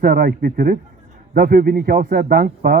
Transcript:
Österreich betrifft. Dafür bin ich auch sehr dankbar.